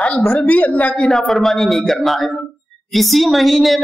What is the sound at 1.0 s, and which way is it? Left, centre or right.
A woman's voice, centre.